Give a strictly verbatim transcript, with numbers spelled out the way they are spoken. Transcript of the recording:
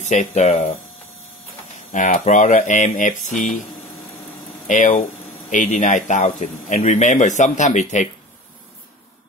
Set the uh, Brother M F C L eighty-nine thousand. And remember, sometimes it takes.